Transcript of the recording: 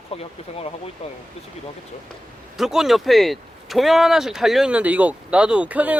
하게 학교 생활을 하고 있다는 뜻이기도 하겠죠. 불꽃 옆에 조명 하나씩 달려 있는데 이거 나도 켜지는.